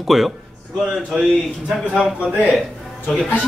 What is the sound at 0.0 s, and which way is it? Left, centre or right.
Speech, centre.